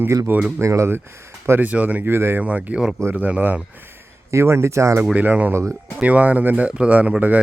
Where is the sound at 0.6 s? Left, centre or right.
Right.